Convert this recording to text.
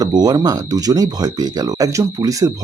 বউ আর মা দুজনেই ভয় পেয়ে গেল। একজন পুলিশের।